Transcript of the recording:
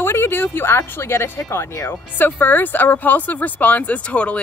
What do you do if you actually get a tick on you? So first, a repulsive response is totally